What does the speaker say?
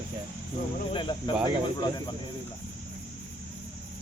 ಇಲ್ಲ ಇಲ್ಲ, ಬಾಲ ಐತೆ. ಇಲ್ಲ.